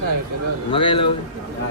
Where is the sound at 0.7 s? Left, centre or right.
Centre.